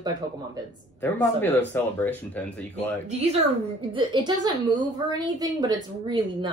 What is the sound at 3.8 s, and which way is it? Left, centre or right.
Speech, centre.